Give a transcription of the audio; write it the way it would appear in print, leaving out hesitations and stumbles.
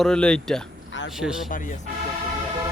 হলো এইটা শেষ। বাড়ি আছে।